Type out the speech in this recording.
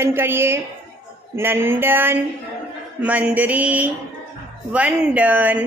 કરીએ. નંદન, મંદરી, વંદન.